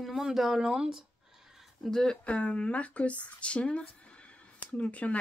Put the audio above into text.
Wonderland de Marcos Chin. Donc il y en a